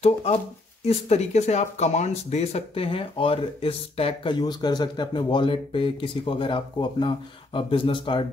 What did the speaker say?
तो अब इस तरीके से आप कमांड्स दे सकते हैं और इस टैग का यूज़ कर सकते हैं अपने वॉलेट पे। किसी को अगर आपको अपना बिजनेस कार्ड।